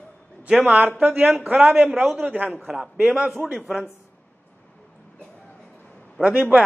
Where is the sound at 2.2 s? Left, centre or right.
Right.